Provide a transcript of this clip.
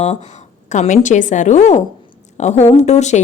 Comment చేశారు, home tour.